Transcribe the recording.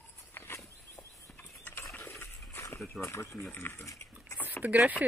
Все, чувак, больше нет ничего. Фотография.